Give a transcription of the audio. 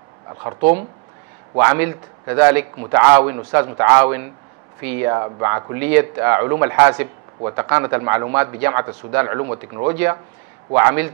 الخرطوم، وعملت كذلك متعاون، أستاذ متعاون مع كلية علوم الحاسب وتقانة المعلومات بجامعة السودان العلوم والتكنولوجيا، وعملت.